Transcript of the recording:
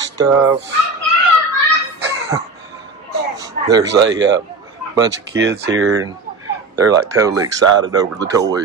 Stuff. There's a bunch of kids here, and they're like totally excited over the toys.